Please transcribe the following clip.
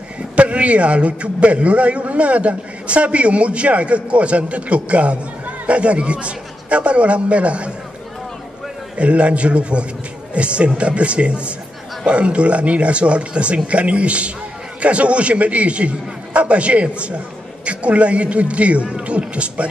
Pi rialu cchiù bellu dâ jurnata, sapìamu già chi cosa ndi tuccava, na carizza, na parola ammirata. E l'angilu forti, e sentu a prisenza, quandu la nina sorda si ncanisci, ca so vuci mi dici: "A pacenza, chi cu l'aiutu di Diu tuttu sparisci."